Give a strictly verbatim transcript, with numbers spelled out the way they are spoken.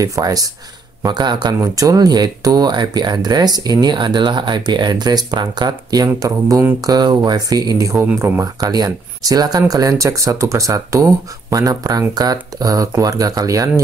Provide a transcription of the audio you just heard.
Device. Maka akan muncul yaitu I P address. Ini adalah I P address perangkat yang terhubung ke WiFi IndiHome rumah kalian. Silakan kalian cek satu persatu mana perangkat e, keluarga kalian.